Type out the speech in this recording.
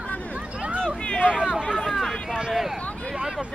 Geh einfach.